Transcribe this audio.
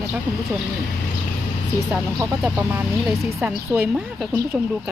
นะคะคุณผู้ชมนี่ สีสันของเขาก็จะประมาณนี้เลยสีสันสวยมากค่ะคุณผู้ชมดู